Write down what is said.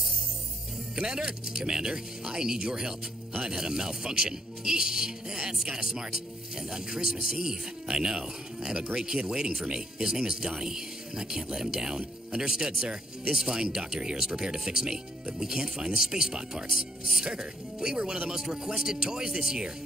Commander? Commander, I need your help. I've had a malfunction. Eesh, that's kinda smart. And on Christmas Eve. I know. I have a great kid waiting for me. His name is Donnie, and I can't let him down. Understood, sir. This fine doctor here is prepared to fix me, but we can't find the Spacebot parts. Sir, we were one of the most requested toys this year.